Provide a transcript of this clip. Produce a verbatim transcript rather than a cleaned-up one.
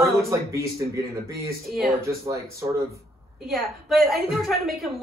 Or he looks like Beast in Beauty and the Beast, Yeah. or just like sort of. Yeah, but I think they were trying to make him.